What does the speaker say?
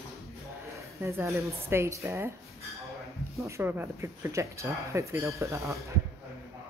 There's our little stage there. Not sure about the projector. Hopefully they'll put that up.